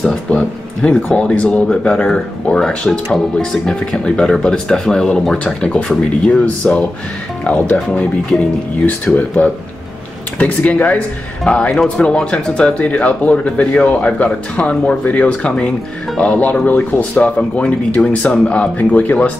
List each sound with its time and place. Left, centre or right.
0.3 s speech: centre
6.4 s speech: left